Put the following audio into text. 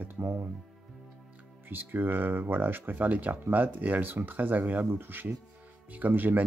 Traitement, puisque voilà, je préfère les cartes mat et elles sont très agréables au toucher. Puis comme j'ai